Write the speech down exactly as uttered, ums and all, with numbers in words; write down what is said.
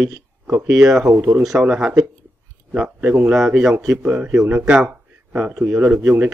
Có khi hậu tố đằng sau là hát ích. Đó, đây cũng là cái dòng chip hiệu năng cao, à, chủ yếu là được dùng trên.